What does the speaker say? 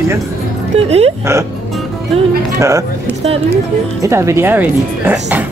Eh? Start dulu. It have video already.